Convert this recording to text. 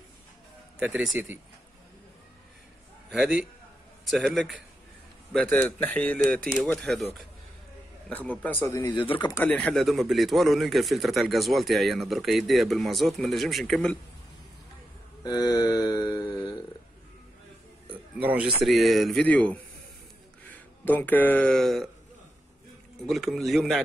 تاع électricité. هذه تسهل لك باه تنحي التيوات هذوك. نخدمو pince à dénuder. دركا بقى لي نحل هذوما ب l'étoile ونلقى الفلتر تاع الغازوال تاعي. أنا دركا يديها بالمازوت، ما نجمش نكمل نرونجستري الفيديو. Donc نقول لكم اليوم.